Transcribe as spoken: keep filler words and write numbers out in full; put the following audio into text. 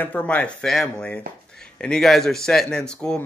For my family. And you guys are sitting in school.